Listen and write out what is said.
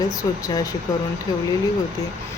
स्वच्छ अशी करून ठेवलेली होती.